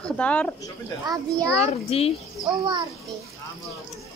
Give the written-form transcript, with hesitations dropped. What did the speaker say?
أخضر، أبيض، وردي. ووردي.